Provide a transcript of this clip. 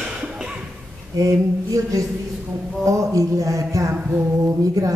Io gestisco un po' il campo migranti.